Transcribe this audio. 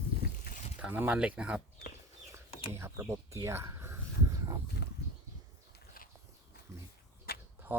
ถังน้ำมันเหล็กนะครับ นี่ครับระบบเกียร์ ครับ นี่ ท่อ